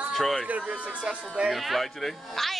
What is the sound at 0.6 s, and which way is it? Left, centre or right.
Speech, right.